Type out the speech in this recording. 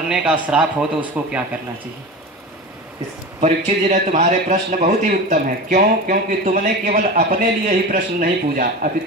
का श्राप हो तो उसको क्या करना चाहिए? परीक्षित जी ने तुम्हारे प्रश्न बहुत ही उत्तम है। क्यों? क्योंकि तुमने केवल अपने लिए ही प्रश्न नहीं पूछा, अपितु।